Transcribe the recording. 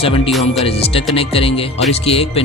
70 ओम का resistor connect करेंगे और इसकी एक पिन।